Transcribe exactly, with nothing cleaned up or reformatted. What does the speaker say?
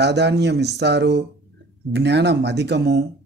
ప్రాధాన్యమిస్తారు. జ్ఞానం అధికము.